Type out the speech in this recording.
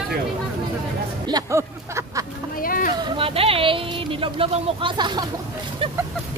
Love. Maya. Mother, eh, niloblob ang mukha sa.